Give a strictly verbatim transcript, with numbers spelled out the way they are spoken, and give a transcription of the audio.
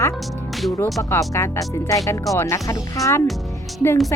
ดูรูปประกอบการตัดสินใจกันก่อนนะคะทุกท่าน